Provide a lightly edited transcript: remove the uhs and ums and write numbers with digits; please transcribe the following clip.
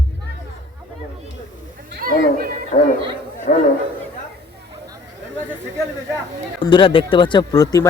বন্ধুরা দেখতে পাচ্ছ প্রতিমা।